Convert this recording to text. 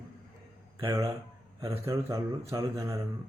काही वेळा रस्त्यावर चालत जाणाऱ्या.